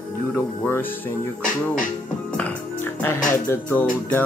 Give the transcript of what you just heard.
You the worst in your crew. I had to throw down.